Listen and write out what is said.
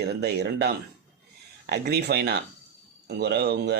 இருந்த இரண்டாம் அக்ரிஃபைனா உங்கள்.